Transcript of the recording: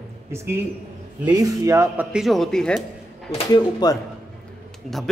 इसकी लीफ या पत्ती जो होती है उसके ऊपर धब्बे।